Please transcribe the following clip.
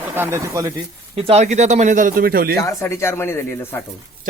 कांद्याची क्वालिटी. ही चाळ किती आता महिने झाले तुम्ही ठेवली? 4-4.5 महिने झालेले साठवून.